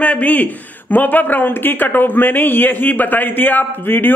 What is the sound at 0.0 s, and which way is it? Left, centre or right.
A man's voice, left.